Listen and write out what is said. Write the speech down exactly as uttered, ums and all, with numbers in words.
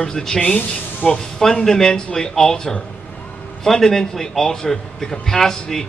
Of the change will fundamentally alter, fundamentally alter the capacity.